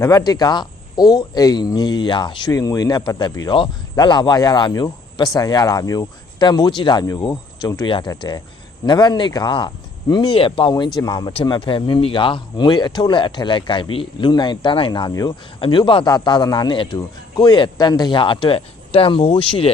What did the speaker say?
နံပါတ်1ကအိုးအိမ်မြေယာရွှေငွေနဲ့ပတ်သက်ပြီးတော့လာဘ်လာဘရတာမျိုးပိုက်ဆံရတာမျိုးတန်ဖိုးကြီးတာမျိုးကိုကြုံတွေ့ရတတ်တယ်။နံပါတ်2ကမိမိရဲ့ပတ်ဝန်းကျင်မှာမထင်မှတ်ဘဲမိမိကငွေအထုပ်လိုက်အထည်လိုက်ကိုင်ပြီးလှူနိုင်တန်းနိုင်တာမျိုးအမျိုးဘာသာသာသနာနဲ့အတူကိုယ့်ရဲ့တန်တရားအတွက်တန်ဖိုးရှိတဲ့။